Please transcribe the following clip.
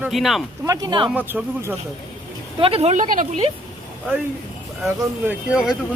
কি নাম? তোমার কি নাম? মোহাম্মদ শফিকুল সর্দার। তোমাকে ধরলো কেন পুলিশ? এই এখন কেউ হয়তো।